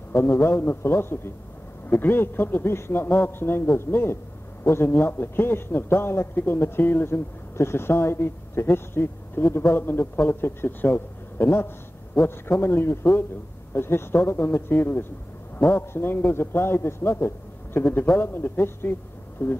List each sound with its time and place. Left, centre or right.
0.1 s a man's voice: left
1.9 s a man's voice: left